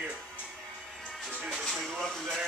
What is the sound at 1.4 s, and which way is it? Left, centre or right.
Music, centre.